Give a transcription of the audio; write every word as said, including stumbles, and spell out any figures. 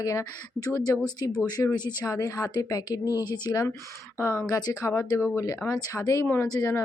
লাগে না। জোর জবরদস্তি বসে রয়েছি ছাদে, হাতে প্যাকেট নিয়ে এসেছিলাম গাছে খাবার দেবো বলে। আমার ছাদেই মনে হচ্ছে যেন।